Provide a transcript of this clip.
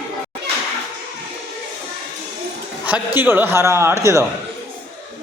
ಹಕ್ಕಿಗಳು ಹಾರಾಡ್ತಿದಾವೆ.